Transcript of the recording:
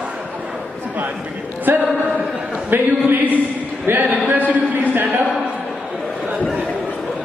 Sir, may I request you to please stand up?